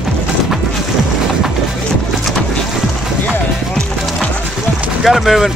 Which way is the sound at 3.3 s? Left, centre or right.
Centre.